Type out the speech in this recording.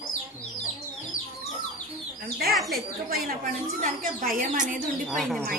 అంటే అట్లా ఎత్తుకుపోయినప్పటి నుంచి దానికి భయం అనేది ఉండిపోయింది. మా.